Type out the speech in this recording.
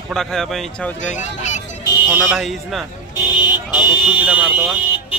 ଚଟପଟା ଖାଇବା ପାଇଁ ଇଚ୍ଛା ହେଉଛି, କାହିଁକି ଥଣ୍ଡାଟା ହେଇଯାଇଛି ନା। ଆଉ ଗୁପଚୁପ ଦୁଇଟା ମାରିଦେବା।